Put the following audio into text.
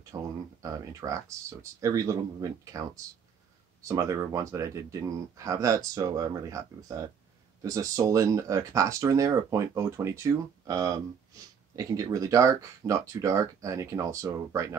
Tone interacts. So it's every little movement counts. Some other ones that I did didn't have that, so I'm really happy with that. There's a Solin capacitor in there, a 0.022. It can get really dark, not too dark, and it can also brighten up.